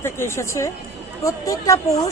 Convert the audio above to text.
থেকে এসেছে। প্রত্যেকটা পৌর।